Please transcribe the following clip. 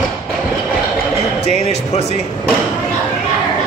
You Danish pussy.